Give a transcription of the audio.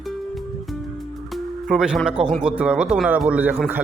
প্রবেশ আমরা কখন করতে পারবো। তো ওনারা বললো যে এখন খালি।